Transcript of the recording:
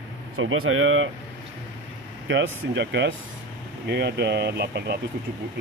Coba saya gas, injak gas. Ini ada 870.